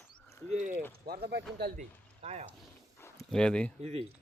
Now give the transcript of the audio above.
ఇది వరద పట్టిన తల్లి కాయ. ఏది? ఇది.